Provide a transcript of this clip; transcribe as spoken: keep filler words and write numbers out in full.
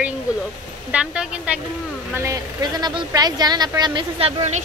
রিংগুলো দামটাও কিন্তু একদম মানে রিজনেবল প্রাইস। জানেন আপনারা মেসেস আবরণী।